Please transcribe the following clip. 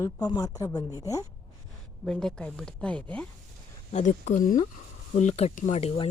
ಸ್ವಲ್ಪ ಮಾತ್ರ ಬಂದಿದೆ, ಬೆಂಡೆಕಾಯಿ ಬಿಡ್ತಾ ಇದೆ. ಅದಕ್ಕೂ ಹುಲ್ಲು ಕಟ್ ಮಾಡಿ ಒಣ.